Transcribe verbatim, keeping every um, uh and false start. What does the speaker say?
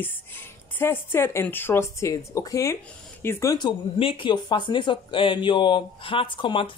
Tested and trusted, okay? It's going to make your fascinator, um, your heart come out.